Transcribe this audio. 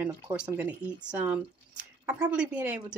And of course, I'm going to eat some. I'll probably be able to